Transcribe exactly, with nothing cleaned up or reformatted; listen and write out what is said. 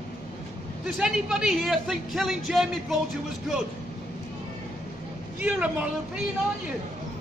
Does anybody here think killing Jamie Bulger was good? You're a moral being, aren't you?